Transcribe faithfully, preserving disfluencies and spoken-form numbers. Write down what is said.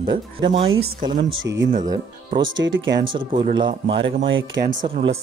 സ്ഥിരമായി സ്ഖലനം ചെയ്യുന്നത് prostate cancer പോലുള്ള മാരകമായ ക്യാൻസറിനുള്ള.